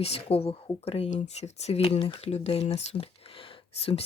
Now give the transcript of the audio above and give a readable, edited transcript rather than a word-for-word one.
Військових українців, цивільних людей на Сумській.